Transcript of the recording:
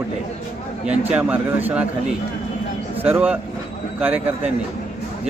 यांच्या मार्गदर्शनाखाली सर्व कार्यकर्त्यांनी.